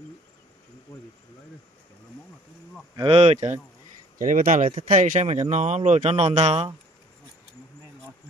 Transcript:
Chả đi bây ta lại thay xem mà cho nó luôn cho non thao.